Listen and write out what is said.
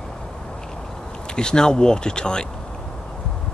It's now watertight.